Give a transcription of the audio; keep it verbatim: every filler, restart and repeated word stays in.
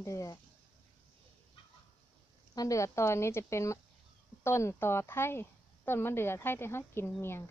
เดื่อ มะเดื่อตอนนี้จะเป็น ต้นตอไทยต้นมะเดื่อไทยที่เรากินเมียง